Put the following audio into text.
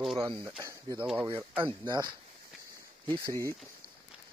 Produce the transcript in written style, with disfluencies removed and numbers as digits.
مرورا بدواوير أمدناخ، هيفري.